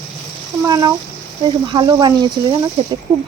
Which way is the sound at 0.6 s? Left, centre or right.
Centre.